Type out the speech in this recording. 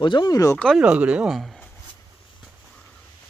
어정리를 엇갈이라 그래요.